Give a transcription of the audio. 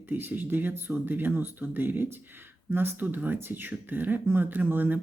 999 на 124 ми отримали.